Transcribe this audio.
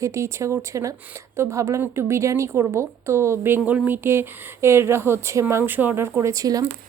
খেতে ইচ্ছা করছে না, তো ভাবলাম একটু বিরিয়ানি করব। তো বেঙ্গল মিটে এর হচ্ছে মাংস অর্ডার করেছিলাম।